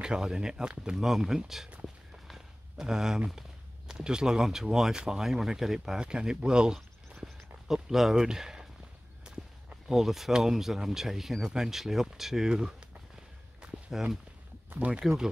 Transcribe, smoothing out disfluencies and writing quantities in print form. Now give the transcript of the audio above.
Card in it at the moment. Just log on to Wi-Fi when I get it back, and it will upload all the films that I'm taking eventually up to my Google.